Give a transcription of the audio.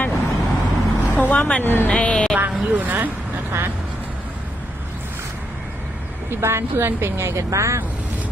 เพราะว่ามัน บังอยู่นะคะ ที่บ้านเพื่อนเป็นไงกันบ้าง